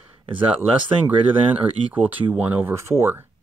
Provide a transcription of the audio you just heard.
Is that less than, greater than, or equal to 1 over 4?